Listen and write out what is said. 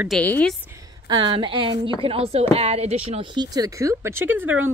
Days. And you can also add additional heat to the coop, but chickens are their own.